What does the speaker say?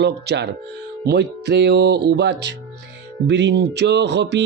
শ্লোক 4। মৈত্রেয় উবাচ বিরিঞ্চ হপি।